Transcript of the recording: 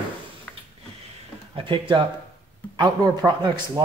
I picked up Outdoor Products